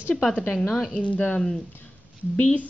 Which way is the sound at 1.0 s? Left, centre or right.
Left.